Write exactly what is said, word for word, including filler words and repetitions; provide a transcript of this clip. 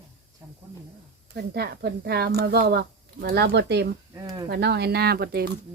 สามคนนี่นะ เพิ่นทะเพิ่นถามมาบอกว่าว่าเราบ่เต็ม เออ ว่าน้องแอนนาบ่เต็ม